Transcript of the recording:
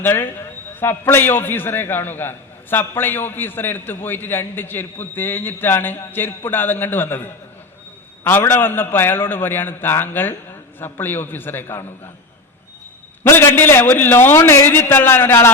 താങ്കൾ സപ്ലൈ ഓഫീസറെ കാണുക. സപ്ലൈ ഓഫീസറെ അടുത്ത് പോയിട്ട് രണ്ട് ചെരുപ്പ് തേഞ്ഞിട്ടാണ് ചെരുപ്പിടാതെ കണ്ട് വന്നത്. അവിടെ വന്നപ്പോൾ അയാളോട് പറയാണ്, താങ്കൾ സപ്ലൈ ഓഫീസറെ കാണുക. നിങ്ങൾ കണ്ടില്ലേ, ഒരു ലോൺ എഴുതി തള്ളാൻ ഒരാൾ.